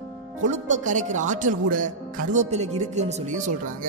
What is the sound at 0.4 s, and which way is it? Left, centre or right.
A man's voice, right.